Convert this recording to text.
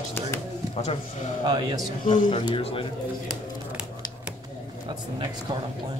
My turn. Yes, sir. 30 years later. That's the next card I'm playing.